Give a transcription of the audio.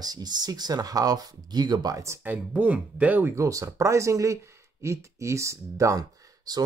Is 6.5 gigabytes, and boom, there we go. Surprisingly, it is done. So